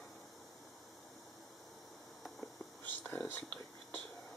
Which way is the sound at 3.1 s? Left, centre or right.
Left.